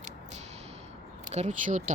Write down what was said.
Коротше, отак.